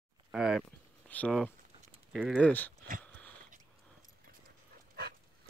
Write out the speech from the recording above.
Alright, so here it is.